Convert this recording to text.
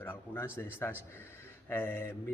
Pero algunas de estas